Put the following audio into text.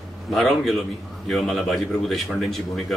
भारावून गेलो मी जेव्हा मला बाजीप्रभू देशपांडेंची भूमिका.